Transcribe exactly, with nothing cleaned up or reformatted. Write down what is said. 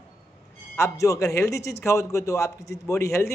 आप जो अगर हेल्दी चीज़ खाओ तो आपकी चीज़ बॉडी हेल्दी।